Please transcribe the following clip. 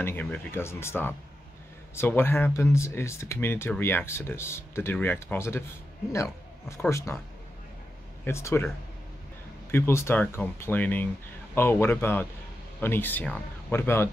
Him if he doesn't stop. So what happens is the community reacts to this. Did they react positive? No, of course not. It's Twitter. People start complaining, oh, what about Onision? What about